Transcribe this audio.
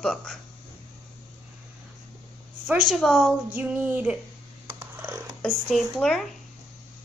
Book. First of all, you need a stapler.